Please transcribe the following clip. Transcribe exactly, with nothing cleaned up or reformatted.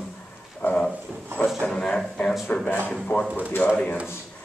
Uh, question and answer back and forth with the audience.